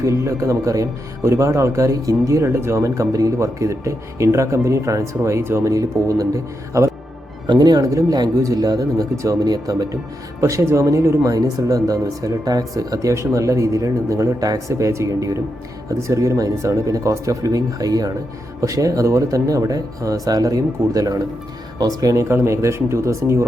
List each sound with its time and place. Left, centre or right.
0.0 s speech: right
5.6 s speech: right
7.4 s speech: right
10.4 s speech: right
11.3 s speech: right